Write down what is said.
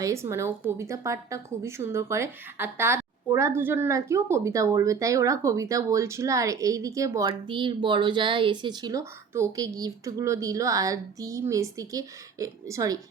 মানে ও কবিতা পাঠটা খুবই সুন্দর করে। আর তার ওরা দুজন নাকিও কবিতা বলবে, তাই ওরা কবিতা বলছিল। আর এইদিকে বড়দির বড় জা এসেছিলো, তো ওকে গিফটগুলো দিল। আর দি মেজদিকে, সরি।